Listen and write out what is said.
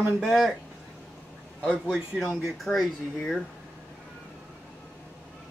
Coming back. Hopefully she don't get crazy here.